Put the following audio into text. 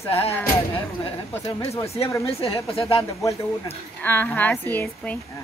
Ajá, pues el mismo, siempre me dice, pues dando vuelta una. Ajá, así es, pues.